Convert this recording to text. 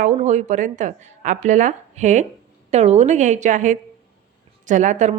Brown होईपर्यंत आपल्याला हे तळून घ्यायचे आहेत. चला तर.